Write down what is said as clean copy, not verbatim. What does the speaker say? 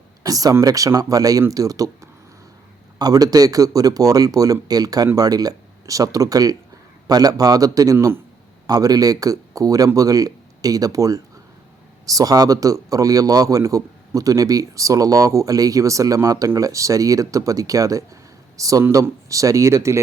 സംരക്ഷണ വലയം തീർത്തു. അവിടത്തേക്ക് ഒരു പോറൽ പോലും ഏൽക്കാൻ പാടില്ല. ശത്രുക്കൾ പല ഭാഗത്തു നിന്നും അവരിലേക്ക് കൂരമ്പുകൾ എയ്തപ്പോൾ സ്വഹാബത്ത് റളിയല്ലാഹു അൻഹും മുത്തുനബി സ്വല്ലല്ലാഹു അലൈഹി വസല്ലമ തങ്ങളെ ശരീരത്ത് പതിക്കാതെ സ്വന്തം ശരീരത്തിലെ.